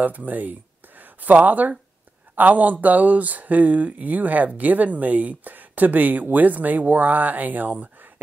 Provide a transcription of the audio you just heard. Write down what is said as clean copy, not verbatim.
Me. Father, I want those who you have given me to be with me where I am,